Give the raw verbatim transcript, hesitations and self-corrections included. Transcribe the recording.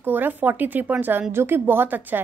Score है forty three point seven, जो कि बहुत अच्छा है।